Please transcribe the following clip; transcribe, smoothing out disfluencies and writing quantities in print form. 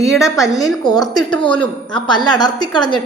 സ്ത്രീയുടെ പല്ലിൽ കോർത്തിട്ട് പോലും ആ പല്ലടർത്തിക്കളഞ്ഞിട്ട്.